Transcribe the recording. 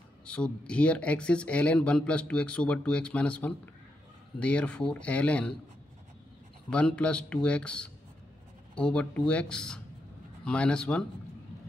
So here x is ln 1 plus 2x over 2x minus 1. Therefore ln 1 plus 2x over 2x minus 1.